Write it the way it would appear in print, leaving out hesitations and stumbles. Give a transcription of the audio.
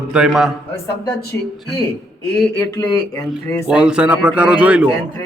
બધાયમાં. હવે શબ્દ છે એ એટલે એન્થ્રેસાઇટ. કોલસાના પ્રકારો જોઈ લો.